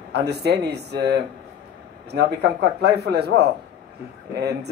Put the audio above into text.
I understand he's now become quite playful as well. And